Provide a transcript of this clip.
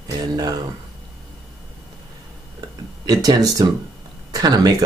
And it tends to kind of make